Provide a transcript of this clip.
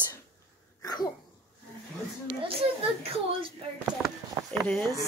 Cool. This is the coolest birthday. It is.